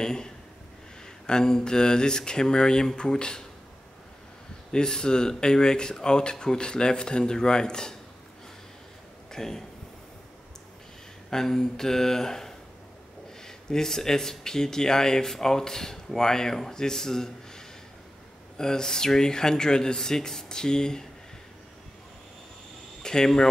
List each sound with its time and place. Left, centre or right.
0.0 s speech: centre
4.7 s speech: centre
9.3 s speech: centre
11.2 s speech: centre
23.0 s speech: centre